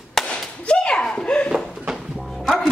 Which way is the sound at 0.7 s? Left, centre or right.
Centre.